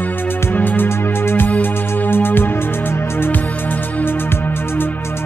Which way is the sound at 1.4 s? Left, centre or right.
Left.